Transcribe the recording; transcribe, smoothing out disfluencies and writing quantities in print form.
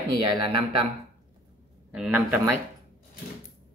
Như vậy là 500 mấy.